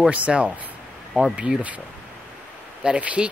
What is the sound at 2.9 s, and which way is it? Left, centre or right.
Speech, right.